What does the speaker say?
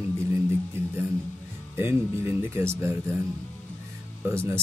Bilindik dilden, en bilindik ezberden, özne.